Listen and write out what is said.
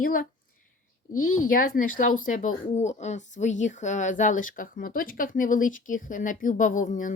І я знайшла у себе у своїх залишках, моточках невеличких напівбавовняну.